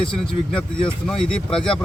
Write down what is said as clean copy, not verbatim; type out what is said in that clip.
నుంచి విజ్ఞప్తి చేస్తున్నాం. ఇది ప్రజా.